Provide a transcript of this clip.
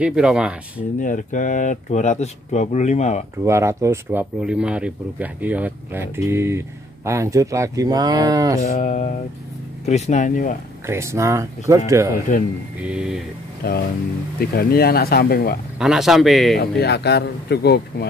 Ini piro, Mas? Ini harga 225, Pak. Rp225.000 iki ya ready. Lanjut lagi, Mas. Ada Krishna ini, Pak. Krishna Golden. Golden. Iki. Daun 3 ini anak samping, Pak. Anak samping. Tapi akar cukup.